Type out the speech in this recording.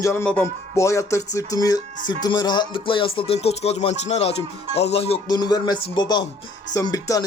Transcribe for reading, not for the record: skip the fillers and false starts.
Canım babam, bu hayatta sırtımı rahatlıkla yasladığım koskocaman çınar ağacım. Allah yokluğunu vermesin babam. Sen bir tane.